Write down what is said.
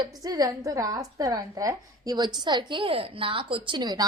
చెప్పేసి ఇదంతా రాస్తారంటే ఇవి వచ్చేసరికి నాకు వచ్చినవి.